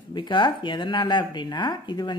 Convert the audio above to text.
Because எதனால் அப்படின்னா இது வந்து.